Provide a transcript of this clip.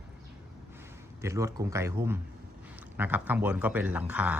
ติดลวดกรุงไก่หุ้ม นะครับ ข้างบนก็เป็นหลังคา